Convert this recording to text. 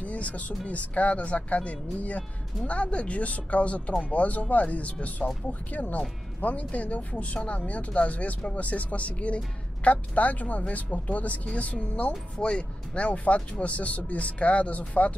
Física, subir escadas, academia, nada disso causa trombose ou varizes, pessoal. Por que não? Vamos entender o funcionamento das veias para vocês conseguirem captar de uma vez por todas que isso não foi, né, o fato de você subir escadas, o fato